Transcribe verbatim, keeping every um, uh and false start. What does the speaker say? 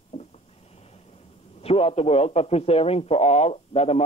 Throughout the world, but preserving for all that.